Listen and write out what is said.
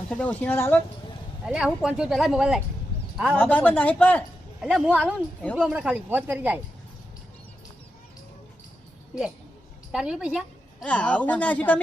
500 રૂપિયા ઉછીના આલો. એટલે હું 500 પેલા મોબાઈલ લાય. હા. મોબાઈલ નહીં પણ. એટલે હું આલું ને, તું જો હમણાં ખાલી મોજ કરી જાય. લે, તારે જોઈએ પૈસા? અરે આવું નાખ્યું તમે.